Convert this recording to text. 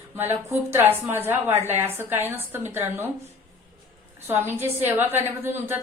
मला खूप त्रास माझा वाढलाय, असं काय नसतं मित्रांनो. स्वामींची सेवा करण्यापासून तुमचा.